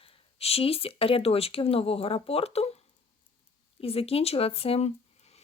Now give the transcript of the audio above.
6 рядочків нового рапорту і закінчила цим.